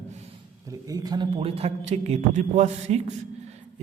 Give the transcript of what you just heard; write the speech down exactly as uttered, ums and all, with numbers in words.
তাহলে এইখানে পড়ে থাকছে k to the power six।